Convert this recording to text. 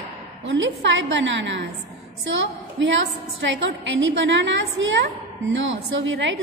Only 5 bananas. So we have strike out any bananas here? No. So we write